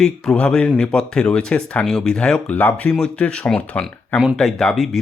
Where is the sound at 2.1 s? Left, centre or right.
Left.